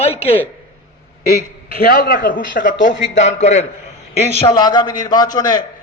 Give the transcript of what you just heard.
সবাইকে এই খেয়াল রাখার, হুঁশ রাখার তৌফিক দান করেন। ইনশাআল্লাহ আগামী নির্বাচনে।